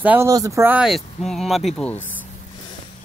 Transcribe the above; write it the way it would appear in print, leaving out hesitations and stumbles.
I have a little surprise, my peoples.